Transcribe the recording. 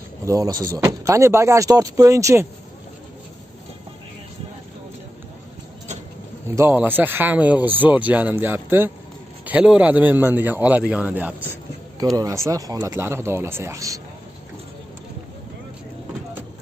Xudo xolasa zo'r. Qani bagaj tortib qo'yingchi. Xudo xolasa hamma yo'g'i zo'r jiyanim deyapti. Kelaveradi menman degan oladigani deyapti. Ko'raverasizlar, holatlari xudo xolasa yaxshi.